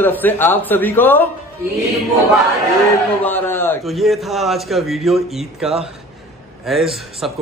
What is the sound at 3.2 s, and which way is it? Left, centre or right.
A man's voice, centre.